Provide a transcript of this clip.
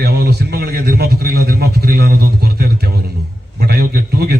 ಯಾವಾಗಲೂ ಸಿನಿಮಾಗಳಿಗೆ ನಿರ್ಮಾಪಕರಿಲ್ಲ, ನಿರ್ಮಾಪಕರಿಲ್ಲ ಅನ್ನೋದೊಂದು ಕೊರತೆ ಇರುತ್ತೆ ಯಾವಾಗಲೂ. ಬಟ್ ಅಯೋಗ್ಯ 2ಗೆ.